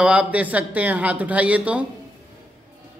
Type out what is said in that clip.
जवाब दे सकते हैं? हाथ उठाइए तो।